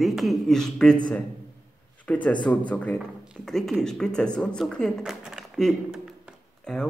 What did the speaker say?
Kikiriki i špice. Špice suncokret. Kikiriki, špice suncokret i evo.